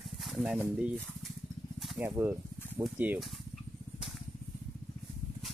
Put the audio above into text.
Hôm nay mình đi ra vườn buổi chiều.